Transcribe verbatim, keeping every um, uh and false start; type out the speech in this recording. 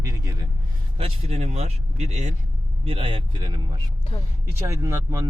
Bir geri. Kaç frenim var? Bir el, bir ayak frenim var. Tamam. İç aydınlatman.